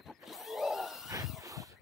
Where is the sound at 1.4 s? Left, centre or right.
Right.